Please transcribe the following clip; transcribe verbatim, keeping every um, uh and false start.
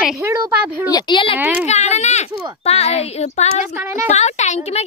भेड़ो पा भेड़ो। ये लकड़ी का ना पा पा पाव टैंक में।